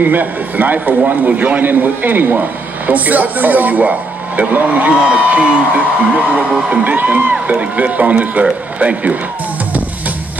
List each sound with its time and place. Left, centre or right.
0.0 s a man's voice: right